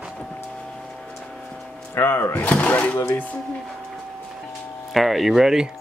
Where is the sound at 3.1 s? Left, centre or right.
Left.